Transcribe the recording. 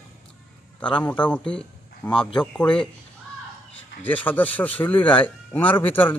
তারা মোটামুটি মাপঝোক করে যে সদস্য শিউলি রায় ওনার ভিতর।